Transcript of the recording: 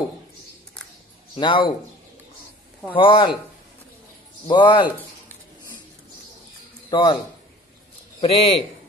Now, fall, ball, tall, pray.